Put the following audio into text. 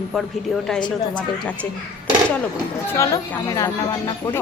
পর ভিডিওটা এলো তোমাদের কাছে। তো চলো বন্ধুরা, চলো আমি রান্না বান্না করি।